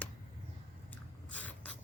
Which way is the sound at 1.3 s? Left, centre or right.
Centre.